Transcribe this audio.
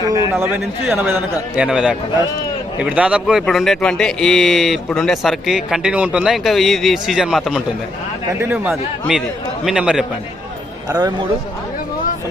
40 నుంచి 80 దాకా. 80 దాకా. ఇప్పుడు దాదాపు ఇప్పుడు ఉండేటువంటి ఈ ఇప్పుడు ఉండే సరుకు కంటిన్యూ ఉంటుందా, ఇంకా ఇది సీజన్ మాత్రం ఉంటుందా? కంటిన్యూ మాది. మీది. మీ నెంబర్ చెప్పండి. 63.